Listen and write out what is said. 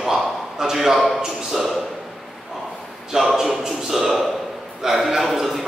话，那就要注射了，啊，就要注射了，来，应该说注射地。